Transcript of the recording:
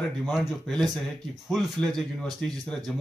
Demand जो पहले से है कि फुल फ्लेज एक यूनिवर्सिटी जिस तरह जम्मू।